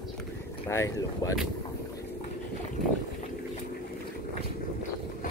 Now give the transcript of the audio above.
Đây lục bình.